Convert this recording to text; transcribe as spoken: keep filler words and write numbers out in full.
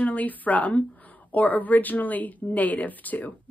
Originally from or originally native to.